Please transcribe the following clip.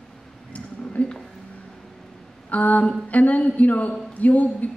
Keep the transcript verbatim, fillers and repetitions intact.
All right. Um, and then, you know, you'll